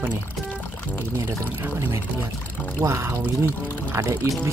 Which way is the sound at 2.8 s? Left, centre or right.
Right.